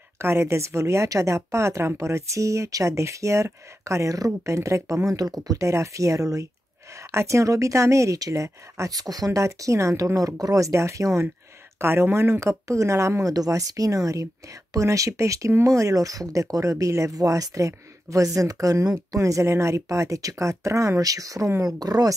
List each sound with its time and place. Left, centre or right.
0.2 s speech: right
5.7 s speech: right
7.0 s speech: right
11.8 s speech: right
21.6 s speech: right